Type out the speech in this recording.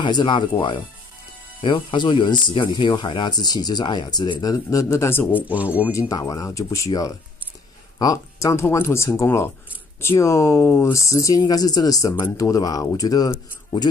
还是拉得过来哦。哎呦，他说有人死掉，你可以用海拉之气，就是艾雅之类。那，但是我们已经打完了，就不需要了。好，这样通关图成功了，就时间应该是真的省蛮多的吧？我觉得。